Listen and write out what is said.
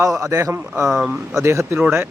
അദ്ദേഹത്തിലൂടെ.